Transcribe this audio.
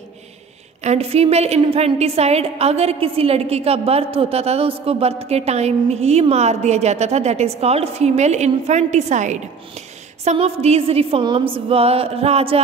And female infanticide, अगर किसी लड़की का बर्थ होता था तो उसको बर्थ के टाइम ही मार दिया जाता था, that is called female infanticide. Some of these reforms were Raja